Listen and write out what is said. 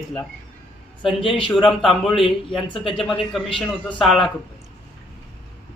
घेतला. संजय शिवराम तांबोळी यांचं त्याच्यामध्ये कमिशन होतं 6 लाख रुपये.